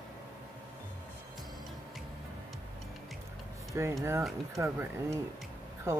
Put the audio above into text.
Straighten out and cover any color.